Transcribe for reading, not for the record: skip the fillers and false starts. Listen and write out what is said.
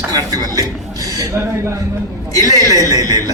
ಮಾಡ್ತೀವಿ ಅಲ್ಲಿ. ಇಲ್ಲ ಇಲ್ಲ ಇಲ್ಲ ಇಲ್ಲ ಇಲ್ಲ.